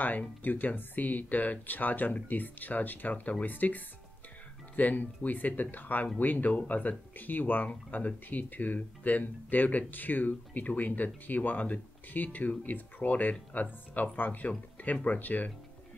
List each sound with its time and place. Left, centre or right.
0.0 s speech: left